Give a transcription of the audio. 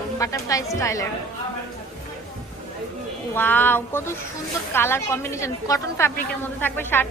Butterfly স্টাইলের। Wow, কত সুন্দর colour combination, cotton ফ্যাব্রিকের মধ্যে থাকবে। শার্ট।